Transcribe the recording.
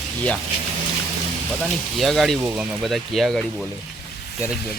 કિયા, બધાની કિયા ગાડી બહુ ગમે, બધા કિયા ગાડી બોલે. ક્યારેક.